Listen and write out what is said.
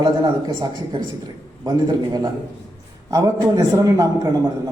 ಜನ ಅದಕ್ಕೆ ಸಾಕ್ಷಿ ಕರೆಸಿದ್ರಿ, ಬಂದಿದ್ರಿ ನೀವೆಲ್ಲ. ಅವತ್ತು ಒಂದು ಹೆಸರನ್ನು ನಾಮಕರಣ ಮಾಡಿದ್ರು.